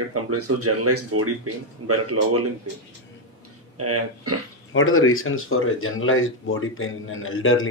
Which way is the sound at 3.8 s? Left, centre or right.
Right.